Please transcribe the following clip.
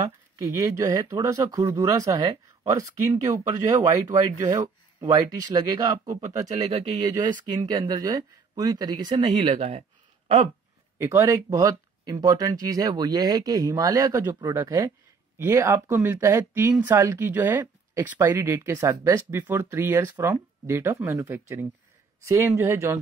कि ये जो है थोड़ा सा खुरदुरा सा है और स्किन के ऊपर जो है वाइट वाइट जो है वाइटिश लगेगा, आपको पता चलेगा कि ये जो है स्किन के अंदर जो है पूरी तरीके से नहीं लगा है। अब एक और एक बहुत इंपॉर्टेंट चीज़ है, वो ये है कि हिमालय का जो प्रोडक्ट है ये आपको मिलता है 3 साल की जो है एक्सपायरी डेट के साथ, best before 3 years from date of manufacturing. Same जो है।